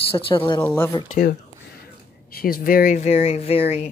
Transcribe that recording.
Such a little lover, too. She's very, very, very